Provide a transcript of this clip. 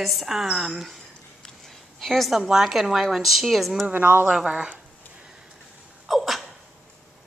Here's the black and white one. She is moving all over. Oh.